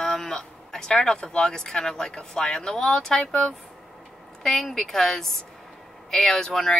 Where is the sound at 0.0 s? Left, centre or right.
Centre.